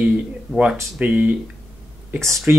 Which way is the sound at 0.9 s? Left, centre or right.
Right.